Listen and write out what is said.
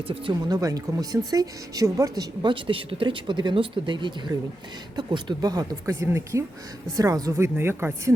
В цьому новенькому Сінсей, що ви бачите, що тут речі по 99 гривень. Також тут багато вказівників, зразу видно, яка ціна.